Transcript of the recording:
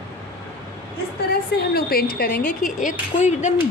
इस तरह से हम लोग पेंट करेंगे कि एक कोई एकदम।